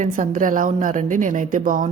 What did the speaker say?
Friends, అందరూ ఎలా ఉన్నారండి? నేనైతే బాగున్నాను.